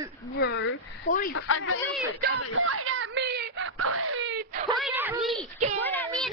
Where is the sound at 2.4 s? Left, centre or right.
Right.